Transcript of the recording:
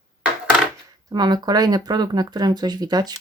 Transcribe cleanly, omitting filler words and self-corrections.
Tu mamy kolejny produkt, na którym coś widać.